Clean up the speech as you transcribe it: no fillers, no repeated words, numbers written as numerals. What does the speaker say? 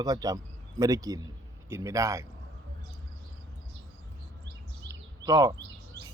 ก็จะไม่ได้กิน กินไม่ได้ ก็